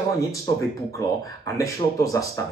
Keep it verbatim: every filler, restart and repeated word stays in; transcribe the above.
Nic to vypuklo a nešlo to zastavit.